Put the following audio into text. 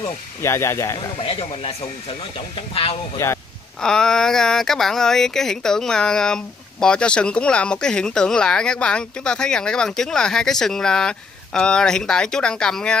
Luôn. Dạ. Nó bẻ cho mình là sừng sừng nó chống chống phao luôn. Dạ. Các bạn ơi, cái hiện tượng mà bò cho sừng cũng là một cái hiện tượng lạ nha các bạn. Chúng ta thấy rằng cái bằng chứng là hai cái sừng là hiện tại chú đang cầm nha.